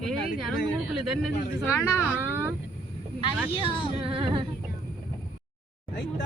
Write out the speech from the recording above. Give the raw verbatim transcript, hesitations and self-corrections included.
ഏയ്, ഞാനൊന്നും കൊടുക്കില്ല, ഇതന്നെ. അയ്യോ.